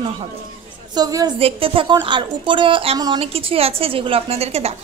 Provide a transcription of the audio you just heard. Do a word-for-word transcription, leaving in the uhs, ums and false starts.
হবে। So viewers, দেখতে থাকুন, আর উপরেও এমন অনেক কিছুই আছে যেগুলো আপনাদেরকে দেখা।